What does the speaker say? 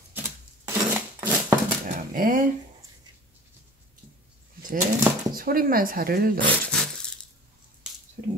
그 다음에 이제 소림만 살을 넣어줍니다.